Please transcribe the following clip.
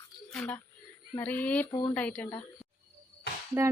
കണ്ടാ നിറയെ പൂവുണ്ടായിട്ടുണ്ടാ. ഇതാണ്.